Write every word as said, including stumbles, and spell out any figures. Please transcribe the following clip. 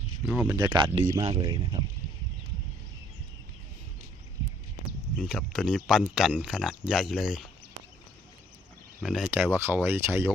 โอ้บรรยากาศดีมากเลยนะครับ นี่ครับตัวนี้ปั้นจันขนาดใหญ่เลย ไม่แน่ใจว่าเขาไว้ใช้ยก